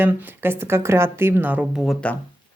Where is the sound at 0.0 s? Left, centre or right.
Right.